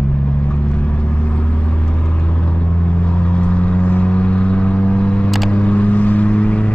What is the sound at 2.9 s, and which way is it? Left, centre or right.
Vehicle, left.